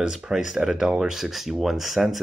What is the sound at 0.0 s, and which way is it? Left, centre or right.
Speech, centre.